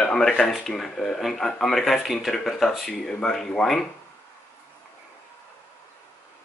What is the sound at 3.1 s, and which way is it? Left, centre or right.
Speech, centre.